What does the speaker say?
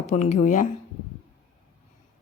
कापून घेऊया.